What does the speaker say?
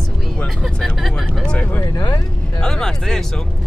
Muy buen consejo, muy buen consejo. Muy bueno, ¿eh? Además de eso,